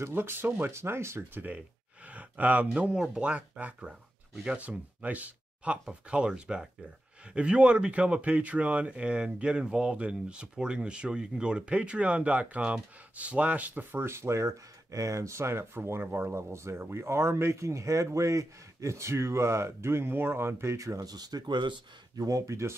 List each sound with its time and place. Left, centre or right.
0.0 s speech: right
2.0 s speech: right